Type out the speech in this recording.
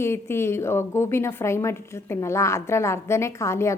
ಈ ರೀತಿ ಗೋಬಿನ ಫ್ರೈ ಮಾಡಿಟ್ಟಿರ್ತೀನಲ್ಲ, ಅದರಲ್ಲಿ ಅರ್ಧನೇ ಖಾಲಿ.